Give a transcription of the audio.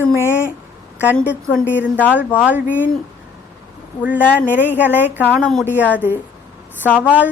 மட்டுமே கண்டு கொண்டிருந்தால் வாழ்வில் உள்ள நிறைகளை காண முடியாது. சவால்.